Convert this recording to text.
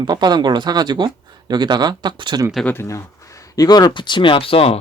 빳빳한 걸로 사가지고 여기다가 딱 붙여주면 되거든요. 이거를 붙임에 앞서.